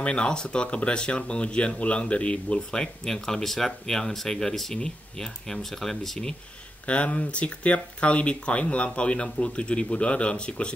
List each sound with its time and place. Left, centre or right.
0.0 s speech: left
2.7 s speech: centre
6.9 s speech: left